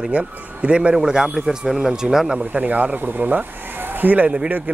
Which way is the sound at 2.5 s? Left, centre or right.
Right.